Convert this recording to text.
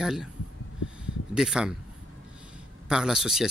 Des femmes par l'association.